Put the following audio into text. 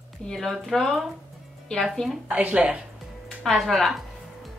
Y el otro, ir al cine. Es leer. Ah, es verdad.